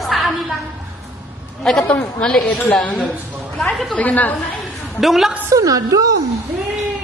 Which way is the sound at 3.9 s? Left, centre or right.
Left.